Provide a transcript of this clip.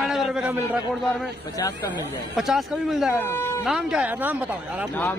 रुपए का मिल रहा है कोटद्वार में? 50 का मिल जाएगा। 50 का भी मिल जाएगा। नाम क्या है? नाम बताओ यार आप। नाम।